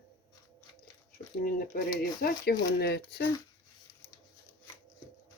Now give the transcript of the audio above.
Щоб мені не перерізати його, не це.